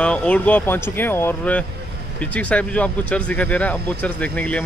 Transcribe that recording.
Old Goa पहुंच चुके हैं और पीछे की साइड में जो आपको चर्च दिखाई दे रहा है, अब वो चर्च देखने के लिए हम।